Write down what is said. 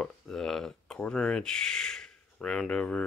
The 1/4 inch roundover